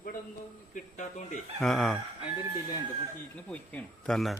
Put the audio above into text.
ഇവിടെ ഒന്നും കിട്ടാത്തോണ്ടേ ആ ആ അതിന്റെ ഒരു ഡിലേ ഉണ്ട്. ഇപ്പൊ ഷീറ്റിന് പോയിക്കാണ്. തന്നെ.